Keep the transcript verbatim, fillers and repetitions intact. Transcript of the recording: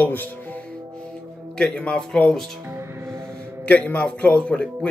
Closed. Get your mouth closed. Get your mouth closed with it.